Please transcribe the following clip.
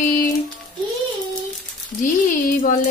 জি বলে।